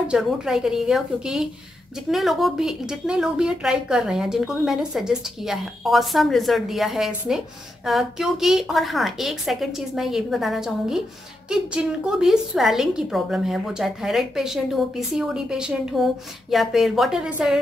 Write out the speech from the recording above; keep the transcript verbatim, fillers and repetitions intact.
ज़रूर ट्राई करिएगा, क्योंकि जितने लोगों भी जितने लोग भी ये ट्राई कर रहे हैं, जिनको भी मैंने सजेस्ट किया है, ऑसम रिजल्ट दिया है इसने। आ, क्योंकि और हाँ, एक सेकंड चीज़ मैं ये भी बताना चाहूँगी कि जिनको भी स्वेलिंग की प्रॉब्लम है, वो चाहे थायराइड पेशेंट हो, P C O D patient हो, या फिर वाटर।